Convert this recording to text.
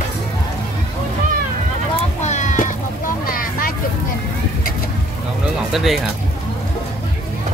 Một lon là 30.000. Ngon nước ngọt tính riêng hả?